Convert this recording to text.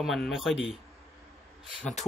มันไม่ค่อยดี มัน